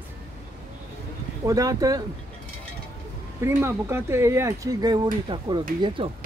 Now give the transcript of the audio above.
Odată, prima bucată e ea ce găurit acolo, vedeți-o?